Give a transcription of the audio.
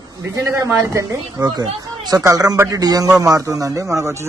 Design కూడా మారిద్దండి. Okay, so colour బట్టి design కూడా మారుతుందండి మనకు వచ్చి.